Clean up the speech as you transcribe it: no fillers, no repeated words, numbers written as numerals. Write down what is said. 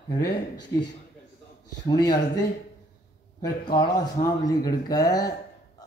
फिर उसकी सुनी अर्ज, फिर काला सांप लिकड़ के।